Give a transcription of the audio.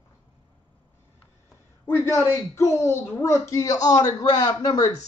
We've got a gold rookie autograph numbered